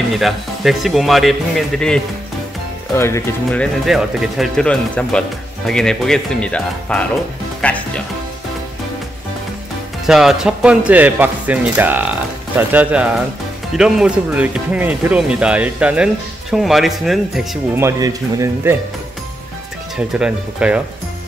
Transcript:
입니다. 115마리의 팩맨들이 이렇게 주문을 했는데 어떻게 잘 들었는지 한번 확인해 보겠습니다. 바로 가시죠. 자, 첫 번째 박스입니다. 자, 짜잔. 이런 모습으로 이렇게 팩맨이 들어옵니다. 일단은 총 마리수는 115마리를 주문했는데 어떻게 잘 들어왔는지 볼까요?